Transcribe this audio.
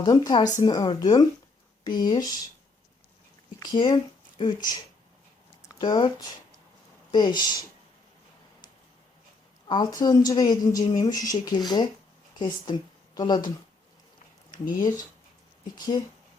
Aldım, tersimi ördüm. 1 2 3 4 5 6. ve 7. ilmeğimi şu şekilde kestim. Doladım. 1 2.